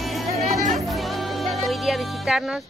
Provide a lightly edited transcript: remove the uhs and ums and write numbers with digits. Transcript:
Hoy día visitarnos.